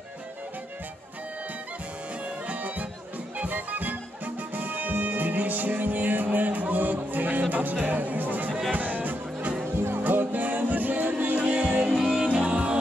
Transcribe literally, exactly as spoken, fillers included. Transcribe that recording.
Když mě neotevřeš, otevře mě.